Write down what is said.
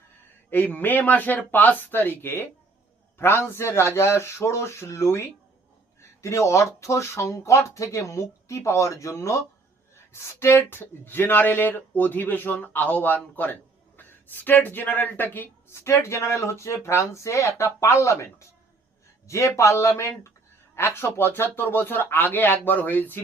এই মে মাসের 5 তারিখে ফ্রান্সের রাজা ষোড়শ লুই তিনি অর্থ সংকট থেকে মুক্তি পাওয়ার জন্য স্টেট জেনারেলের অধিবেশন আহ্বান করেন। স্টেট জেনারেলটা কি? স্টেট জেনারেল হচ্ছে ফ্রান্সে একটা পার্লামেন্ট, যে পার্লামেন্ট 175 বছর আগে একবার হয়েছিল।